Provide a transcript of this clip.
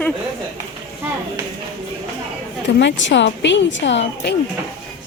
তোমার shopping shopping.